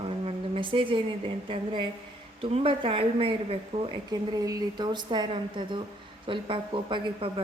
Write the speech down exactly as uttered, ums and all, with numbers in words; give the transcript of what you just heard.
ಒಂದು ಮೆಸೇಜ್ ಏನಿದೆ ಅಂತಂದರೆ, ತುಂಬ ತಾಳ್ಮೆ ಇರಬೇಕು. ಯಾಕೆಂದರೆ ಇಲ್ಲಿ ತೋರಿಸ್ತಾ ಇರೋವಂಥದ್ದು ಸ್ವಲ್ಪ ಕೋಪ ಗೀಪ.